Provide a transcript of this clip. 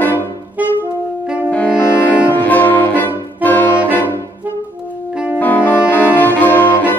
(no speech)